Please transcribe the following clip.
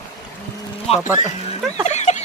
Super.